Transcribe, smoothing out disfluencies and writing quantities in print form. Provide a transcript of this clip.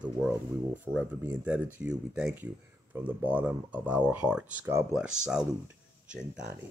The world. We will forever be indebted to you. We thank you from the bottom of our hearts. God bless. Salute. Cent'anni.